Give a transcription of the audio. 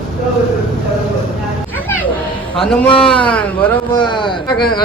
हनुमान, बरोबर.